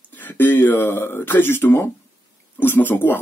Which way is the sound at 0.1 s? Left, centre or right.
Left.